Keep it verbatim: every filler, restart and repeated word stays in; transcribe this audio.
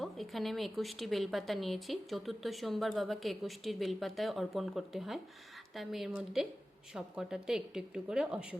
এখানে আমি একুশটি বেলপাতা নিয়েছি। চতুর্থ সোমবার বাবাকে একুশটি বেলপাতায় অর্পণ করতে হয়, তাই আমি এর মধ্যে সব কটাতে একটু একটু করে অশোক।